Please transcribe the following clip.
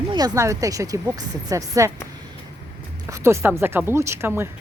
Ну, я знаю те, що ті бокси — це все хтось там за каблучками.